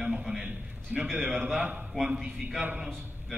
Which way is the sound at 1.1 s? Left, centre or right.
Centre.